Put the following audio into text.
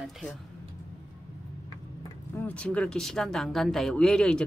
같아요. 징그럽게 시간도 안 간다. 외려 이제.